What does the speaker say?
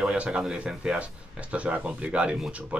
Vaya sacando licencias, esto se va a complicar y mucho. Por